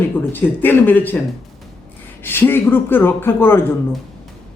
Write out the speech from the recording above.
করেছে, তেল মেরেছেন, সেই গ্রুপকে রক্ষা করার জন্য।